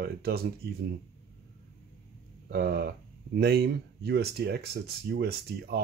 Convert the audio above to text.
It doesn't even name USDX, it's USDI.